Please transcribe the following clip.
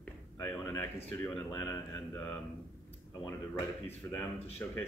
I own an acting studio in Atlanta, and I wanted to write a piece for them to showcase.